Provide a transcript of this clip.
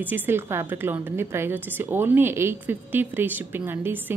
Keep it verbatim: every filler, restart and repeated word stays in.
Silk ఫ్యాబ్రిక్లో ఉంటుంది. Price వచ్చేసి only eight fifty free shipping అండి.